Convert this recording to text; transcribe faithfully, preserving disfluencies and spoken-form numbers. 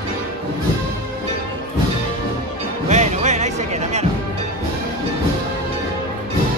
Bueno, bueno, ahí se queda, mi hermano.